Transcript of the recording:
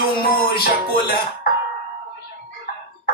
Umo shakola.